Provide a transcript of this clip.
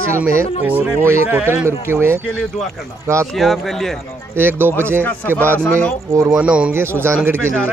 में है और वो एक होटल में रुके हुए हैं। रात को 1-2 बजे के बाद में वो रवाना होंगे सुजानगढ़ के लिए।